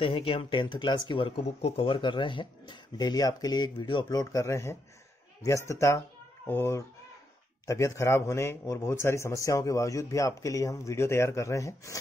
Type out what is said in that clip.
हैं कि हम 10th class की वर्कबुक को कवर कर रहे हैं। डेली आपके लिए एक वीडियो अपलोड कर रहे हैं। व्यस्तता और तबीयत खराब होने और बहुत सारी समस्याओं के बावजूद भी आपके लिए हम वीडियो तैयार कर रहे हैं।